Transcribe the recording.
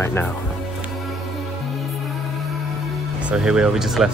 Right now. So here we are, we just left.